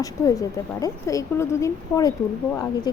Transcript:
নষ্ট হয়ে যেতে পারে। তো এগুলো দুদিন পরে তুলবো, আগে যে।